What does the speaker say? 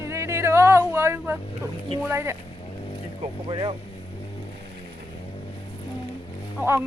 นี่นี่โอ้ยงูอะไรเนี่ย กินกบเข้าไปแล้ว เอาออก